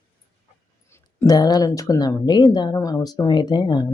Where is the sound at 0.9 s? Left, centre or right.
Centre.